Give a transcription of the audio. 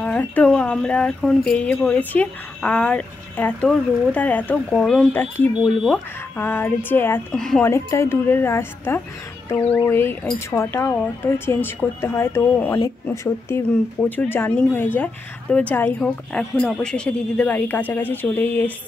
তো আমরা এখন বেরিয়ে পড়েছি। আর এত রোদ আর এত গরম তা কি বলবো, আর যে এত অনেকটাই দূরের রাস্তা, তো এই 6টা অটো চেঞ্জ করতে হয়, তো অনেক সত্যি প্রচুর জার্নি হয়ে যায়। তো যাই হোক, এখন অবশেষে দিদিদের বাড়ির কাছাকাছি চলেই এসেছি।